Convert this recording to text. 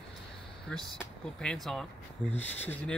Chris, put pants on. Because you never.